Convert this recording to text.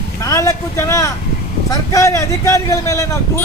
ನಾಲ್ಕು ಜನ ಸರ್ಕಾರಿ ಅಧಿಕಾರಿಗಳ ಮೇಲೆ ನಾವು ದೂರು.